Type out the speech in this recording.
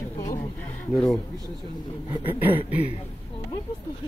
Здорово.